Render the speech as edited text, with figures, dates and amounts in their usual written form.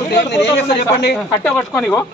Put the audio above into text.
మీరు ఏం చేస్తారు చెప్పండి? కట్ట పట్టుకొని.